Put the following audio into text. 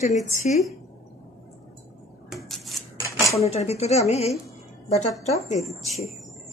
নিচ্ছি। এখন এটার ভিতরে আমি এই ব্যাটারটা দিয়ে দিচ্ছি।